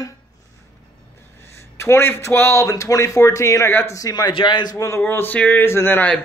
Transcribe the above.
2012 and 2014, I got to see my Giants win the World Series, and then I